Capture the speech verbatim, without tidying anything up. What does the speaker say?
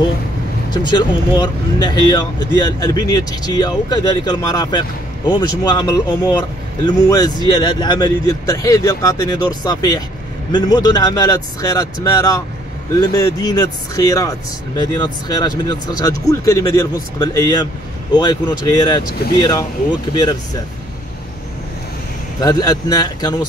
تمشي الأمور من ناحية ديال البنية التحتية وكذلك المرافق ومجموعة من الأمور الموازيه لهذه العملية ديال الترحيل ديال قاطني دور الصفيح من مدن عماله الصخيرات تماره لمدينة الصخيرات. المدينة الصخيرات مدينة الصخيرات غتقول الكلمة ديال في مستقبل الأيام، وغيكونوا تغييرات كبيرة وكبيره بزاف. في هذه الأثناء كان.